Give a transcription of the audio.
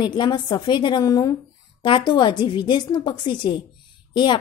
એટલામાં સફેદ રંગનું કાતુઆ, જે વિદેશનું પક્ષી છે, એ.